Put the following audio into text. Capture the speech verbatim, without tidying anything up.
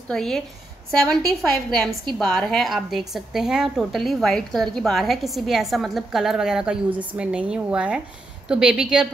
तो ये पचहत्तर ग्राम्स की बार है, आप देख सकते हैं totally white colour की बार है, किसी भी ऐसा मतलब कलर वगैरह का यूज़ इसमें नहीं हुआ है। तो बेबी केयर।